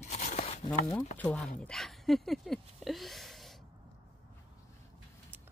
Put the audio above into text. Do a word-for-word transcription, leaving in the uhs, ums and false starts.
너무 좋아합니다.